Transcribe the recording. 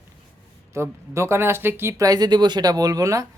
তো দোকানে আসলে কি প্রাইসে দেবো সেটা বলবো না।